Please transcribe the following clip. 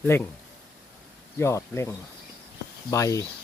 เร่ง ยอดเร่ง ใบ